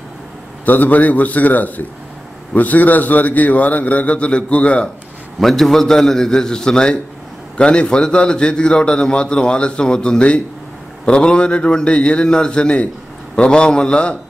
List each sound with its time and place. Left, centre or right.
0.7 s a man's voice: left
5.4 s a man's voice: centre